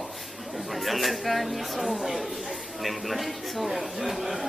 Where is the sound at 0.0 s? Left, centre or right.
Centre.